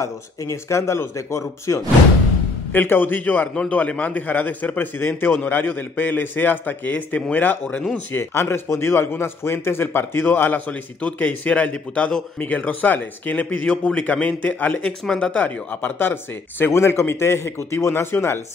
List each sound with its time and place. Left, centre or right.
0.0 s speech: left
2.7 s a man's voice: left
14.9 s speech: centre
15.3 s speech: left